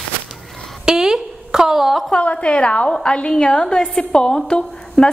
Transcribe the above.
E coloco a lateral alinhando esse ponto na